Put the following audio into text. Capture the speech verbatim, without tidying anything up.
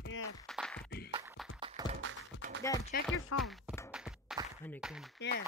Yeah. Dad, check your phone. Hannigan. Yeah.